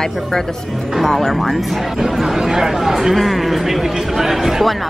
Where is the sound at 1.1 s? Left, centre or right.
Centre.